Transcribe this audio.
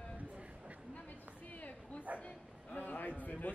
Non mais tu sais, grossier. Ah, il te fait.